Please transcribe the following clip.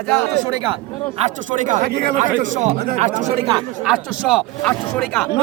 800 টাকা, 800 টাকা, 800, 800 টাকা, 800, 800 টাকা।